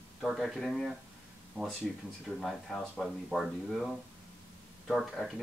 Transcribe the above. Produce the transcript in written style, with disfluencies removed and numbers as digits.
Dark Academia, unless you consider Ninth House by Leigh Bardugo Dark Academia.